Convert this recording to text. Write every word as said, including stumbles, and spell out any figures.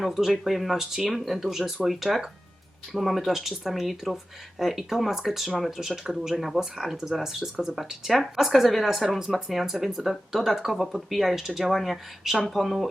W dużej pojemności, duży słoiczek, bo mamy tu aż trzysta mililitrów i tą maskę trzymamy troszeczkę dłużej na włosach, ale to zaraz wszystko zobaczycie. Maska zawiera serum wzmacniające, więc dodatkowo podbija jeszcze działanie szamponu.